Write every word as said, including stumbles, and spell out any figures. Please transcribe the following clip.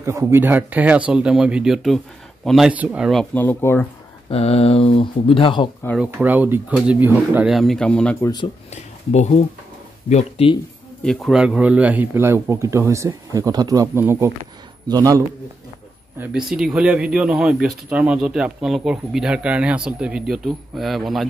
সুবিধাৰ্থেহে আচলতে মই ভিডিঅ'টো বনাইছোঁ আৰু আপোনালোকৰ সুবিধা হওক আৰু খুৰাও দীৰ্ঘজীৱী হওক, তাৰে আমি কামনা কৰিছোঁ। বহু ব্যক্তি এই খুৰাৰ ঘৰলৈ আহি পেলাই উপকৃত হৈছে, সেই কথাটো আপোনালোকক জনালোঁ। বেছি দীঘলীয়া ভিডিঅ' নহয়, ব্যস্ততাৰ মাজতে আপোনালোকৰ সুবিধাৰ কাৰণেহে আচলতে ভিডিঅ'টো বনাই।